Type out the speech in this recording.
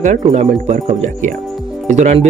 Tournament पर कब्जा किया। इस दौरान।